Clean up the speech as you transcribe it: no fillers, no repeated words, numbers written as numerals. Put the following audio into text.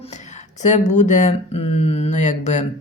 Це буде, ну, якби.